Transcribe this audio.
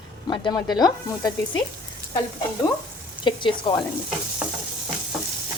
మధ్య మధ్యలో మూత తీసి కలుపుకుంటూ చెక్ చేసుకోవాలండి.